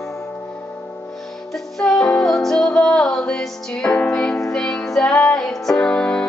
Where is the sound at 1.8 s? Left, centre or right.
Centre.